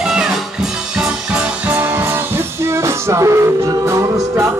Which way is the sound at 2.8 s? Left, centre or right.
Right.